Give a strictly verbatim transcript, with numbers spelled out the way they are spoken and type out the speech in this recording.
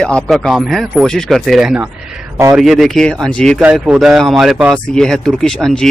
आपका काम है कोशिश करते रहना। और ये देखिए अंजीर का एक पौधा है हमारे पास, ये है तुर्किश अंजीर।